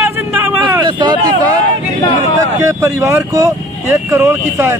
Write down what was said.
उसके साथ ही साथ मृतक के परिवार को 1 करोड़ की सहायता।